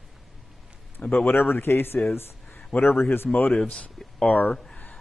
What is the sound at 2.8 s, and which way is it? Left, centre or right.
Speech, left.